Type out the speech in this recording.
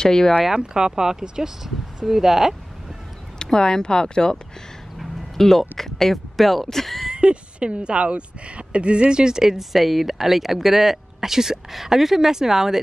Show you where I am. Car park is just through there, where I am parked up. Look, I have built this Sims house. This is just insane. I've just been messing around with it.